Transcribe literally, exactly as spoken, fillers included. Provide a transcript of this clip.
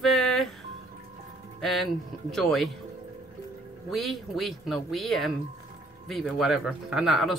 And Joy. We, we, no, we and Vive, whatever. I'm not, I don't.